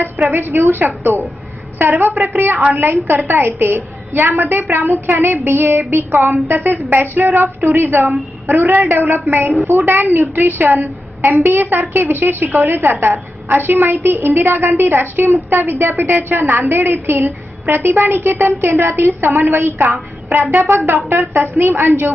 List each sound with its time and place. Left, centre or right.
0.0 s a woman's voice: right
2.0 s a woman's voice: right
7.4 s a woman's voice: right
20.5 s a woman's voice: right